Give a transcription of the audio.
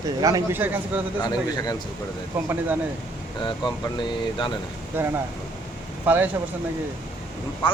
Running visa cancel করে দিতেছেন? Running visa cancel করে দেয়। কোম্পানি জানে? কোম্পানি জানে না। জানে না। পালাই এসে পড়ছেন নাকি?